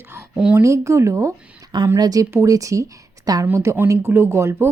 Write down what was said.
অনেকগুলো আমরা যে পড়েছি তার মধ্যে অনেকগুলো গল্প।